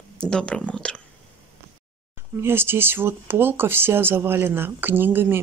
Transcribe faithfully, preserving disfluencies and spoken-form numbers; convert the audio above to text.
Добрым утром. У меня здесь вот полка вся завалена книгами.